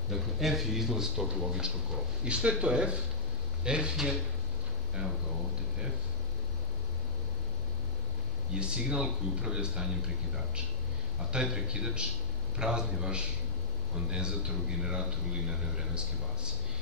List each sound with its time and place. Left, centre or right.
0.1 s speech: centre
8.5 s speech: centre